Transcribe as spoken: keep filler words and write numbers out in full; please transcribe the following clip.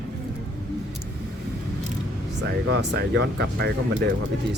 ใส่ก็ใส่ย้อนกลับไปก็เหมือนเดิมครับวิธี